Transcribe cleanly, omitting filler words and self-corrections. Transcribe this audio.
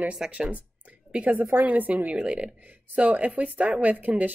Intersections because the formulas seem to be related. So if we start with condition